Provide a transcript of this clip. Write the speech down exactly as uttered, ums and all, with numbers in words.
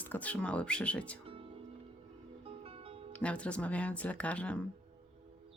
Trzymały przy życiu. Nawet rozmawiając z lekarzem,